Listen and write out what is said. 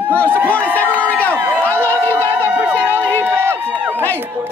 Support us everywhere we go. I love you guys. I appreciate all the Heat fans. Hey.